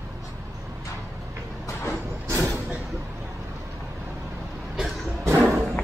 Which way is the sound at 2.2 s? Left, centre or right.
Right.